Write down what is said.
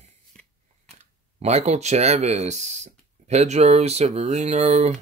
Michael Chavis, Pedro Severino,